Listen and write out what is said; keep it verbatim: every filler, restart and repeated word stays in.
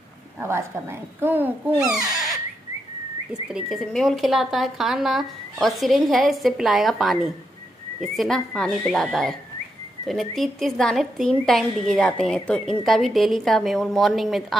आवाज़ करना है, कू कू। इस तरीके से मेहुल खिलाता है खाना। और सिरिंज है, इससे पिलाएगा पानी, इससे ना पानी पिलाता है। तो इन्हें तीस तीस दाने तीन टाइम दिए जाते हैं। तो इनका भी डेली का मेहुल मॉर्निंग में।